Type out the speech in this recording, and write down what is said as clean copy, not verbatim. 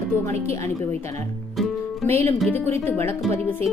மருத்துவமனைக்கு அனுப்பி வைத்தனர். மேலும் இதுகுறித்து வழக்கு பதிவு செய்து.